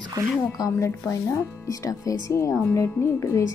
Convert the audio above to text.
తీసుకొని ఒక ఆమ్లెట్ పైన ఈ స్టఫ్ వేసి ఆమ్లెట్ని వేసి.